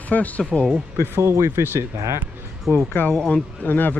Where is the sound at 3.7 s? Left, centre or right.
Left.